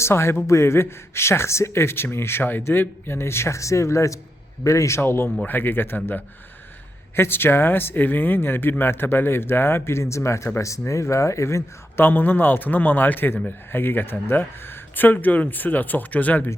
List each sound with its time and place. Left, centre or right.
0.0 s speech: left
7.2 s speech: left